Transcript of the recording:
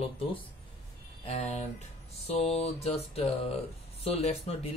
Of those. And so just so let's not delay.